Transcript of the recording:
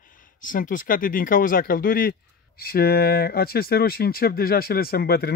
Sunt uscate din cauza căldurii și aceste roșii încep deja și ele să îmbătrânească.